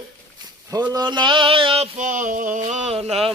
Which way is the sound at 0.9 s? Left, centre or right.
Right.